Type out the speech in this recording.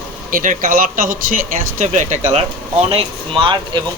এটার কালারটা হচ্ছে অ্যাশ টাইপের একটা কালার, অনেক স্মার্ট এবং